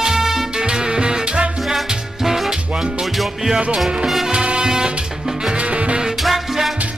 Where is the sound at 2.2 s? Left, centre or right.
Centre.